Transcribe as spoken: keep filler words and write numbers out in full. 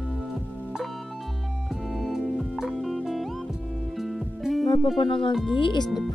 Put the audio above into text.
Morphophonology is the